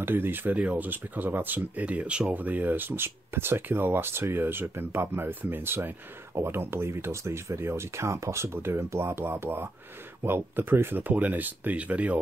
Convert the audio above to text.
I do these videos is because I've had some idiots over the years, particularly the last 2 years, who've been badmouthing me and saying, oh, I don't believe he does these videos, he can't possibly do them, blah, blah, blah. Well, the proof of the pudding is these videos.